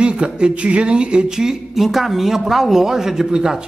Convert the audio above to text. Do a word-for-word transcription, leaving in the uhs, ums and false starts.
Ele te, ele te encaminha para a loja de aplicativos.